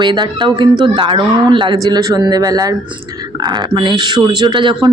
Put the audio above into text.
ওয়েদারটাও কিন্তু দারুণ লাগছিল সন্ধেবেলার, মানে সূর্যটা যখন।